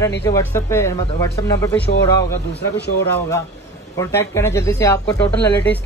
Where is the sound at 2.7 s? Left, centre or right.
Left.